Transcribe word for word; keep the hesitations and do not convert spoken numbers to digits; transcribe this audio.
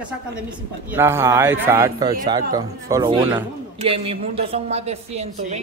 Sacan de mi simpatía. Ajá, exacto, exacto. Solo una. Y en mi mundo son más de ciento veinte.